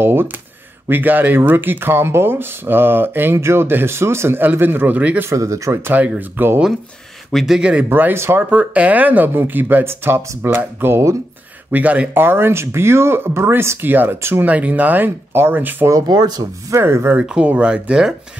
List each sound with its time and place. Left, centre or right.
0.0 s speech: right
5.3 s speech: right
5.7 s speech: right
5.9 s speech: right
7.3 s speech: centre
7.9 s speech: right
11.7 s speech: right
14.4 s speech: right
16.1 s speech: right
16.7 s speech: right
17.2 s speech: centre